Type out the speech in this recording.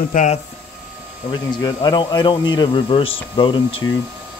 Path, everything's good. I don't need a reverse Bowden tube.